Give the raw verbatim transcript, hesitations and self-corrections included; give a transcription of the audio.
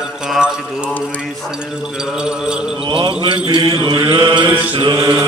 Cu pace Domnului să ne rugăm. Doamne miluiește!